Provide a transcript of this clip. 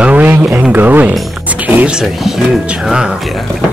Going and going. These caves are huge, huh? Yeah.